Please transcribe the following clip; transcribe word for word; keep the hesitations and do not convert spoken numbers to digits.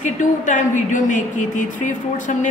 की to time video make की थी। थ्री फ्रूट्स हमने।